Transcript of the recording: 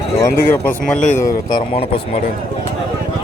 வந்துக்கிற பசுமாடுல இது ஒரு தரமான பசுமாடு.